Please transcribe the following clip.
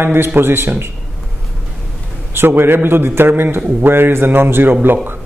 These positions. So we're able to determine where is the non-zero block.